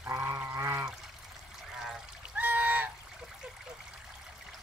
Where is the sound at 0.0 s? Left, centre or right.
Right.